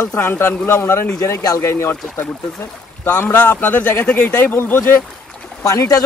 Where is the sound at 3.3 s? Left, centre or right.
Left.